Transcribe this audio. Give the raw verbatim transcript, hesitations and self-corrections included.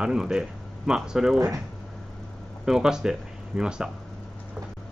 あるので、まあ、それを動かしてみました。